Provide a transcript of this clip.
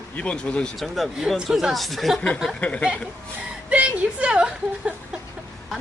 2번 조선시대. 정답 2번 조선시대. 땡! 입수!